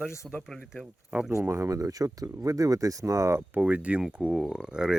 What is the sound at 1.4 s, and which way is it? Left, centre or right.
Speech, right.